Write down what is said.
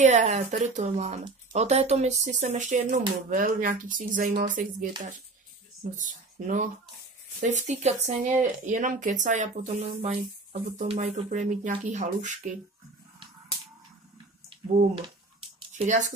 Je, tady to máme. O této misi jsem ještě jednou mluvil v nějakých svých zajímavostech z GTA. No, tady v té cutscéně jenom kecaj a potom Michael bude mít nějaký halušky. Boom. Já.